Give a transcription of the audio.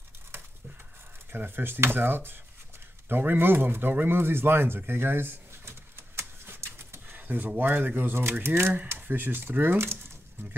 Kind of fish these out. Don't remove them. Don't remove these lines, okay, guys? There's a wire that goes over here, fishes through.